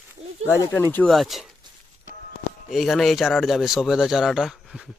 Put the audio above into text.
গাছ একটা নিচু গাছ, এইখানে এই চারাটা যাবে, সফেদা চারাটা।